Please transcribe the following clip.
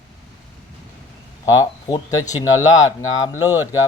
พระพุทธชินราชงามเลิศครับ